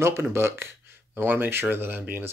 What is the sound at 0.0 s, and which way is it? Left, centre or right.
Speech, right.